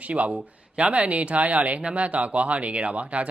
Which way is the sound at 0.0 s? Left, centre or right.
Right.